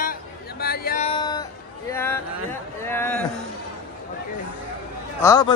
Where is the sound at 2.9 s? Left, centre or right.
Centre.